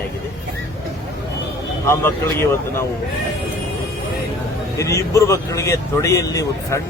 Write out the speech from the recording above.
ಆಗಿದೆ. ಆ ಮಕ್ಕಳಿಗೆ ಇವತ್ತು ನಾವು ಇನ್ನು ಇಬ್ಬರು ಮಕ್ಕಳಿಗೆ ತೊಡೆಯಲ್ಲಿ ಒಂದು ಸಣ್ಣ.